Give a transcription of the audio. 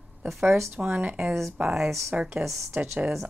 The first one is by Circus Stitches.